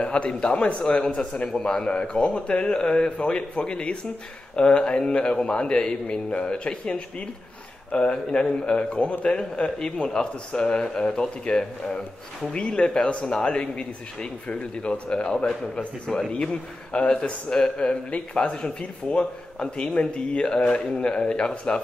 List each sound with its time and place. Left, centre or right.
0.0 s a man's voice: left
16.1 s a man's voice: centre